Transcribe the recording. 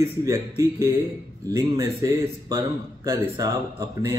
किसी व्यक्ति के लिंग में से स्पर्म का रिसाव अपने